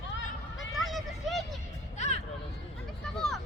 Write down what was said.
Центральный защитник! Да! Кого?